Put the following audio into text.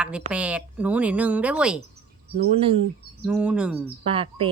กนี่แปด หนูนี่หนึ่งได้เว้ย หนูหนึ่ง หนูหนึ่ง ปากแป